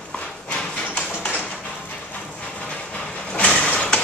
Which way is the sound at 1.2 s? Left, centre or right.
Left.